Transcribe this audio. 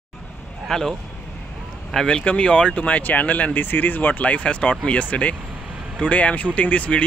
Hello, I welcome you all to my channel and this series What Life Has Taught Me Yesterday. Today I am shooting this video.